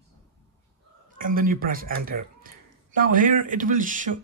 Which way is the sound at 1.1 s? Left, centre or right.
Centre.